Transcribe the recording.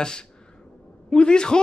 ass with this